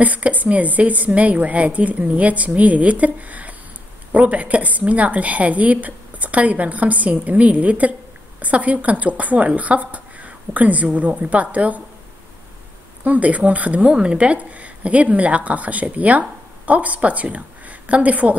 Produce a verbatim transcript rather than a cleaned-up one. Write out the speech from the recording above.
نصف كأس من الزيت ما يعادل مئة مليلتر، ربع كأس من الحليب تقريبا خمسين مليلتر. صافي، وكنتوقفوا على الخفق وكنزولوا ال batteur ونضيف ونخدموا من بعد غير بملعقة خشبيه أو ب spatula. كنضيفوا.